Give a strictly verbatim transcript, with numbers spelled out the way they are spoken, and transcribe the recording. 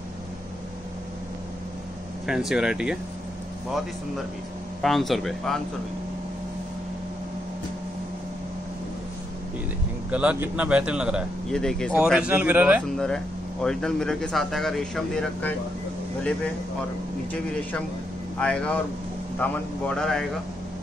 Fancy variety है, बहुत ही सुंदर पीस, पाँच सौ रुपये। पाँच सौ रुपये। ये देखिए गला कितना बेहतरीन लग रहा है। ये देखिए ओरिजिनल मिरर है, सुंदर है, ओरिजिनल मिरर के साथ आएगा। रेशम दे रखा है गले पे और नीचे भी रेशम आएगा और दामन बॉर्डर आएगा।